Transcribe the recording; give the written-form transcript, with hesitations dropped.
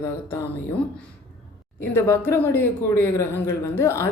தான் அமையும். இந்த வக்ரமடையக்கூடிய கிரகங்கள் வந்து